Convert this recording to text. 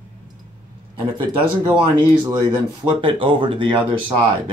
And if it doesn't go on easily, then flip it over to the other side.